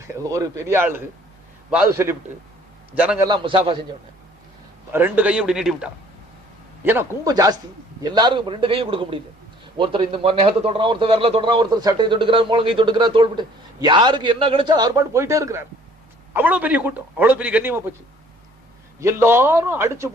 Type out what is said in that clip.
ஒரு பெரிய ஆளு வாது சொல்லிவிட்டு ஜனங்கள்லாம் முசாஃபா செஞ்ச உடனே ரெண்டு கையும் இப்படி நீட்டி விட்டார். ஏன்னா கும்ப ஜாஸ்தி, எல்லாருக்கும் ரெண்டு கையும் கொடுக்க முடியல. ஒருத்தர் இந்த நெகத்தை தொடறான், ஒருத்தர் விரல தொடறான், ஒருத்தர் சட்டையை தொட்டுக்கிறார், முழங்கை தொட்டுக்கிறார், தோள் விட்டு யாருக்கு என்ன கிடைச்சா அவர் பாட்டு போயிட்டே இருக்கிறார். அவ்வளவு பெரிய கூட்டம், அவ்வளவு பெரிய கண்ணியமா போச்சு. எல்லாரும் அடிச்சு.